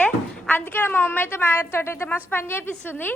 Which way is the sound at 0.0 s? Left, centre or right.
Centre.